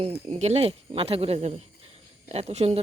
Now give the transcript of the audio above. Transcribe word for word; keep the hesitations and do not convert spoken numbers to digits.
গেলে মাথা ঘুরে যাবে, এত সুন্দর।